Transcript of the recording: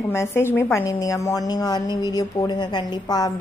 மெசேஜ்மே பண்ணியிருந்தீங்க, morning Arni video போடுங்க கண்டிப்பாக.